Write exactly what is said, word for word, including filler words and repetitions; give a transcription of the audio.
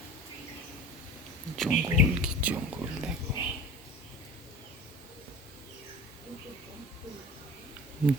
জঙ্গল কি জঙ্গল দেখো।